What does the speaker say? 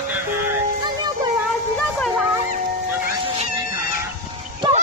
那没有鬼牌，几个鬼牌？鬼牌是无敌卡。